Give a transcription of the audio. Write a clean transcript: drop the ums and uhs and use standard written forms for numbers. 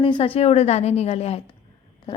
कणिसाचे एवढे दाणे निघाले आहेत. तर.